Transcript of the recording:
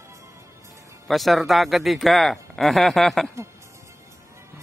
Peserta ketiga.